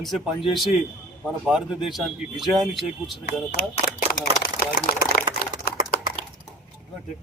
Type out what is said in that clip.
కలిసి పనిచేసి మన భారతదేశానికి విజయాన్ని చేకూర్చిన ఘనత మన రాజీవ్ గాంధీ.